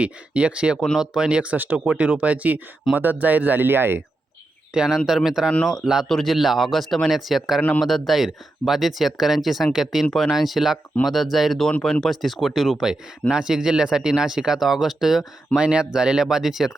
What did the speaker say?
189.61 कोटी रुपयाची मदत जाहीर झालेली आहे. त्यानंतर मित्रांनो, लातूर जिल्हा, ऑगस्ट महिन्यात शेतकऱ्यांना मदत जाहीर. बाधित शेतकऱ्यांची संख्या 3.80 लाख, मदत जाहीर 2.35 कोटी रुपये. नाशिक जिल्ह्यासाठी नाशिकात ऑगस्ट महिन्यात झालेल्या बाधित.